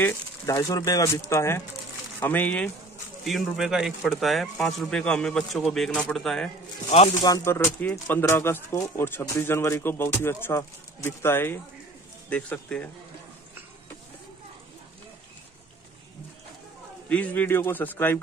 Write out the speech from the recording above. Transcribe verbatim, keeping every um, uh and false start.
ढाई सौ रुपये का बिकता है, हमें ये तीन रुपये का एक पड़ता है, पाँच रुपये का हमें बच्चों को बेचना पड़ता है। आप दुकान पर रखिए, पंद्रह अगस्त को और छब्बीस जनवरी को बहुत ही अच्छा बिकता है, ये देख सकते हैं। प्लीज़ वीडियो को सब्सक्राइब।